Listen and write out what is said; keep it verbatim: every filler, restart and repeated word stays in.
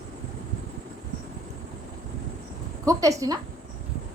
খুব টেস্টি না?